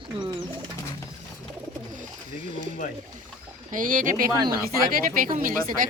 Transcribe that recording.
দেখি মুম্বাই। এই যে এটা পেখম মিলিছে, দেখো, এটা পেখম মিলিছে, দেখো।